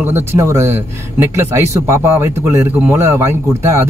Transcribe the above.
வந்து சின்ன ஒரு நெக்லஸ் ஐஸு பாப்பா வயிற்றுக்குள்ள இருக்கும் போல வாங்கி கொடுத்தேன். அது.